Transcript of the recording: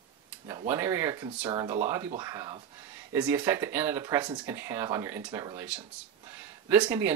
Now, one area of concern that a lot of people have is the effect that antidepressants can have on your intimate relations. This can be a